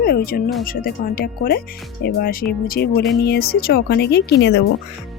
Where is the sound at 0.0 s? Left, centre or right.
Left.